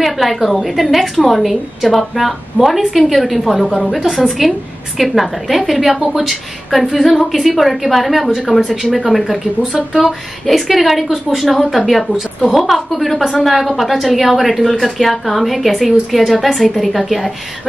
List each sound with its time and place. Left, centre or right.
0.0 s speech: centre